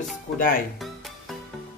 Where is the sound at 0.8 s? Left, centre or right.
Centre.